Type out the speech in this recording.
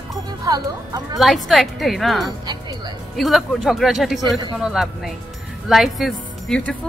খুবই ভালো। আমরা লাইফ তো একটাই না? একটাই লাইফ। এগুলো ঝগড়াঝাটি করে তো কোনো লাভ নেই। Life is beautiful.